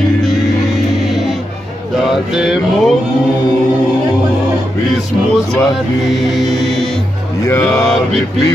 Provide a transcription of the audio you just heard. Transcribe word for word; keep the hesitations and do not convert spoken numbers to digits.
Da te mogu pismo zvati, ja bi.